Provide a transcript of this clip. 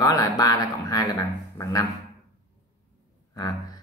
Có là 3 là cộng 2 là bằng 5.